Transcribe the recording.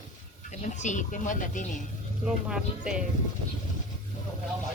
แต่มันฉีกไปหมดแล้วทีนี่ ลมพัดมันแตก